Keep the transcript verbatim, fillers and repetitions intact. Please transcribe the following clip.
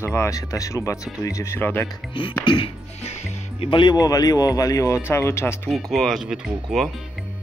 Się ta śruba, co tu idzie w środek. I waliło, waliło, waliło, cały czas tłukło, aż wytłukło.